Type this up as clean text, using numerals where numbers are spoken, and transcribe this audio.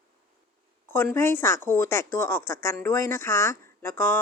คนเพื่อให้สาคูแตกตัวออกจากกันด้วยนะคะ แล้วก็